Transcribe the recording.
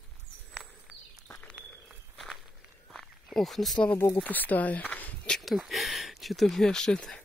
Ох, ну слава богу, пустая. Что-то у меня аж это.